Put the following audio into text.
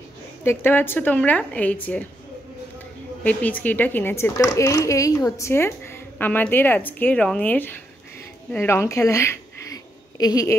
দেখতে পাচ্ছ তোমরা, এই যে এই পিচকিটা কিনেছে। তো এই হচ্ছে আমাদের আজকে রং খেলার এই।